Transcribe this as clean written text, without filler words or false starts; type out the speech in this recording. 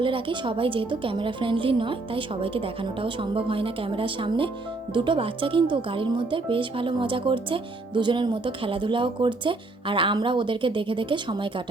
বলে রাখি, সবাই যেহেতু ক্যামেরা ফ্রেন্ডলি নয়, তাই সবাইকে দেখানোটাও সম্ভব হয় না ক্যামেরার সামনে। দুটো বাচ্চা কিন্তু গাড়ির মধ্যে বেশ ভালো মজা করছে, দুজনের মতো খেলাধুলাও করছে, আর আমরা ওদেরকে দেখে দেখে সময় কাটাই।